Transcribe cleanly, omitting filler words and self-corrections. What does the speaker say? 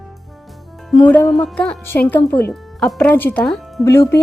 మూడవ మొక్క శంఖం పూలు అపరాజిత బ్లూపీ.